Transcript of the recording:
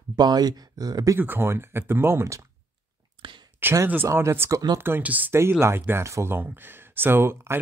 buy a BiggoCoin at the moment. Chances are that's not going to stay like that for long. So I